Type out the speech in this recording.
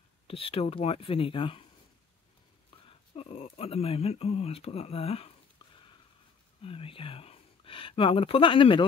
Distilled white vinegar. Oh, at the moment. Oh, let's put that there. There we go. Right, I'm going to put that in the middle.